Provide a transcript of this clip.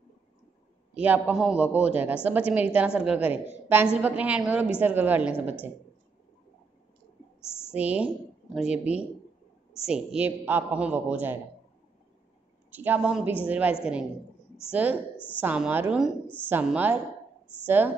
ये आपका होमवर्क हो जाएगा। सब बच्चे मेरी तरह सर्कल करें, पेंसिल पकड़े हैंड में और अभी सर्कल कर लें सब बच्चे। से और ये भी से, ये आपका होमवर्क हो जाएगा। ठीक है, अब हम पीछे से रिवाइज करेंगे। स सामारुन समर, स।